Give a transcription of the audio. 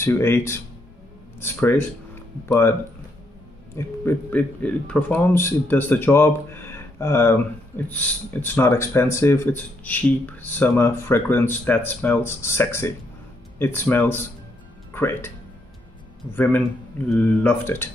To 8 sprays, but it performs, it does the job. It's not expensive. It's a cheap summer fragrance that smells sexy. It smells great. Women loved it.